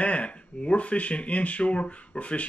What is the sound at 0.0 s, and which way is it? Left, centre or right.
Speech, left.